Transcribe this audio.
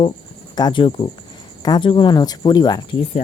কাজোকু, কাজোকু মানে হচ্ছে পরিবার, ঠিক আছে।